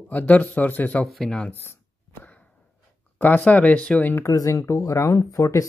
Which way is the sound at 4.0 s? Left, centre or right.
Left.